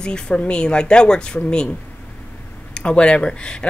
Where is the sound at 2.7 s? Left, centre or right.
Left.